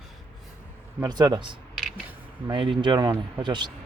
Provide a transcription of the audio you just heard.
Mercedes. Made in Germany. Chociaż.